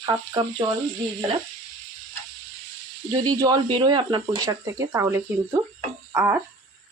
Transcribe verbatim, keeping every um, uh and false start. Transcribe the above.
Half cup জল দিয়ে দিলাম। যদি জল বেরোয় আপনার পুঁই শাক থেকে, তাহলে কিন্তু আর।